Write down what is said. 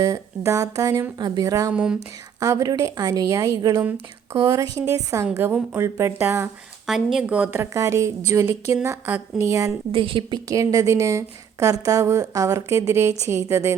ദാഥാനും അബീറാമും അവരുടെ അനുയായികളും കോറഹിന്റെ സംഘവും ഉൾപ്പെട്ട അന്യഗോത്രക്കാരെ ജ്വലിക്കുന്ന അഗ്നിയാൽ ദഹിപ്പിക്കേണ്ടതിന് കർത്താവ് അവർക്കെതിരെ ചെയ്തത്.